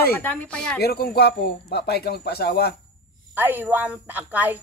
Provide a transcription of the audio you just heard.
Madami pa yan. Pero kung gwapo, ba payag ka magpaasawa? Ay, wan ta kay.